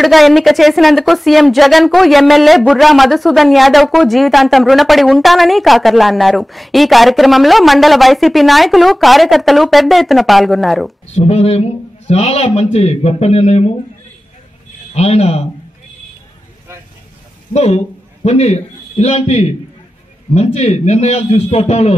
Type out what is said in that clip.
ఎన్నిక చేసినందుకు సీఎం జగన్ కు, ఎమ్మెల్యే బుర్రా మధుసూదన్ యాదవ్ కు జీవితాంతం రుణపడి ఉంటానని కాకర్ల అన్నారు. ఈ కార్యక్రమంలో మండల వైసీపీ నాయకులు, కార్యకర్తలు పెద్ద ఎత్తున పాల్గొన్నారు. శుభోదయము. చాలా మంచి గొప్ప నిర్ణయము. ఆయన కొన్ని ఇలాంటి మంచి నిర్ణయాలు తీసుకోవటంలో.